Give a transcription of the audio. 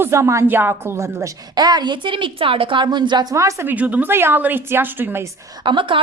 Zaman yağ kullanılır. Eğer yeteri miktarda karbonhidrat varsa vücudumuza yağlara ihtiyaç duymayız. Ama